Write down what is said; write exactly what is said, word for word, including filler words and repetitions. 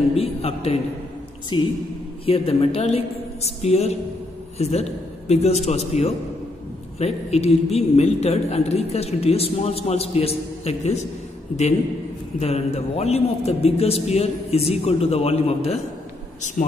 Be obtained. See here, the metallic sphere is that biggest sphere, right? It will be melted and recast into a small small spheres like this. Then the, the volume of the bigger sphere is equal to the volume of the small.